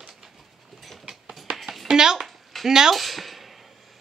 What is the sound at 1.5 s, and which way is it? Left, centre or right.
Music, right.